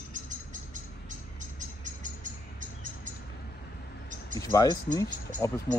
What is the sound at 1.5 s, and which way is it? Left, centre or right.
Music, right.